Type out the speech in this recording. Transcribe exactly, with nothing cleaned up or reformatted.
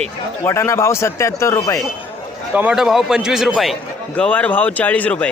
वाटाणा भाव सत्याहत्तर रुपये, टोमॅटो भाव पंचवीस रुपये, गवार भाव चाळीस रुपये.